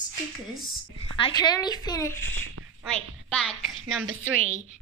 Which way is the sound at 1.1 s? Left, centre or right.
Centre.